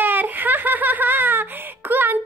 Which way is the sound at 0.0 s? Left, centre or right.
Right.